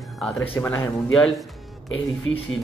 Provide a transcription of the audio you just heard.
A 3 semanas del Mundial es difícil.